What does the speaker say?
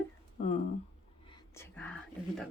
제가 여기다가.